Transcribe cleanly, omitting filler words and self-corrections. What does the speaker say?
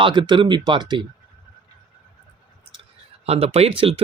திரும்பி பார்த்தேன். அந்த பயிற்சியில்.